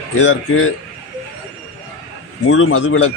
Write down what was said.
இதற்கு முழு மதுவிலக்கு.